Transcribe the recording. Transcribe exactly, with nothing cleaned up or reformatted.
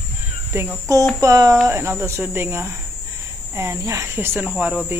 Dingen kopen en al dat soort dingen. En ja, gisteren nog waren we bezig.